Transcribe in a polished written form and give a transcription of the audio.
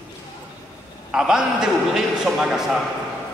Avant d'ouvrir son magasin,